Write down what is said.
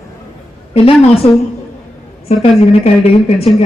എല്ലാ മാസവും സർക്കാർ ജീവനക്കാരുടെയും പെൻഷൻ.